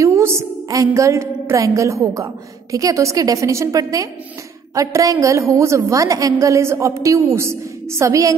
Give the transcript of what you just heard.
Obtuse angled triangle होगा। ठीक है, तो इसके डेफिनेशन पढ़ते हैं। A triangle whose one angle is obtuse, सभी।